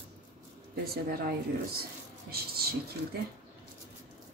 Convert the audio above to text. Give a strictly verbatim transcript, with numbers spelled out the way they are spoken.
Bezelere ayırıyoruz eşit şekilde.